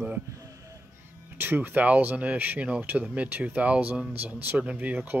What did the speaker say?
the 2000-ish, you know, to the mid 2000s on certain vehicles.